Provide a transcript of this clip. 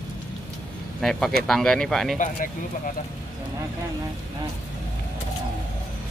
Naik pakai tangga nih Pak nih. Pak, naik dulu Pak ke atas. Naik, naik, naik.